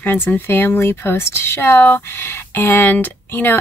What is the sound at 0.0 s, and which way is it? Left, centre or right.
Speech, left.